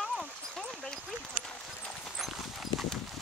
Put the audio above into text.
Un petit trou, bah les couilles.